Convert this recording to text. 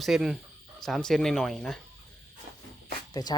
เซน3 เซนหน่อยๆนะ แต่ใช้